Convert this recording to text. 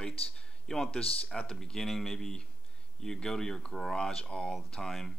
You want this at the beginning. Maybe you go to your garage all the time.